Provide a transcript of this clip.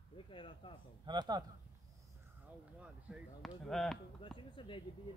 Cred că ai ratat-o. Am ratat-o. Au, mare, și aici. Da. Dar ce nu se vede bine?